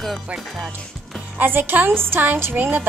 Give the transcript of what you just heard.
Roadwork Project. As it comes time to ring the